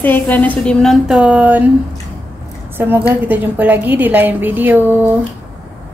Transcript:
Terima kasih kerana sudi menonton. Semoga kita jumpa lagi di lain video.